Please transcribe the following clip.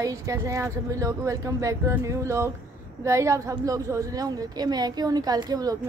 Guys, कैसे हैं आप सभी लोग? Welcome back to new vlog. Guys, आप सब लोग सोच रहे होंगे कि मैं क्यों निकाल के व्लॉग में।